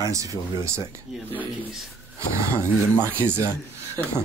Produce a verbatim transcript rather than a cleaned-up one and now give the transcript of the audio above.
I honestly feel really sick. Yeah, Mackies. I need a Mackies, yeah.